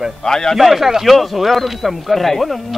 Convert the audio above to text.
Aya. Iwe saka Yo. uzouya kutokisa mukadzi. Right. Ona.